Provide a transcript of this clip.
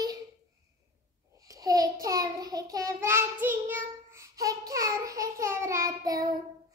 Requebra, requebradinho, requebra, requebradão.